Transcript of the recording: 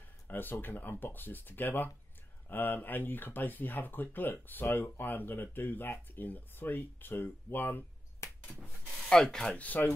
So we can unbox this together. And you can basically have a quick look. So I am going to do that in 3, 2, 1. Okay, so